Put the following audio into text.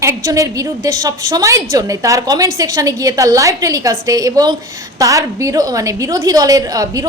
একজনের বিরুদ্ধে সব সময়ের জন্যে তার কমেন্ট সেকশানে গিয়ে তার লাইভ টেলিকাস্টে এবং তার মানে বিরোধী দলের।